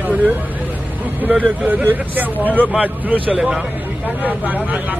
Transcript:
Kí ló dé, kí ló dé, kí ló ṣẹlẹ̀ náà?